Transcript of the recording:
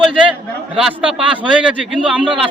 বলছে রাস্তা পাস হয়ে গেছে, কিন্তু আমরা।